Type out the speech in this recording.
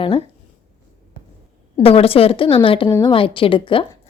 ഇതും കൂടെ ചേർത്ത് നന്നായിട്ട് നിന്ന് വഴറ്റിയെടുക്കുക.